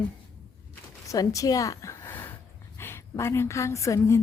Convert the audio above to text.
สวนเชื่อ บ้านข้างๆสวนเงิน